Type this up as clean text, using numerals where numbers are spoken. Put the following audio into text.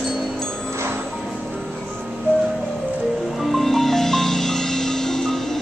(no speech)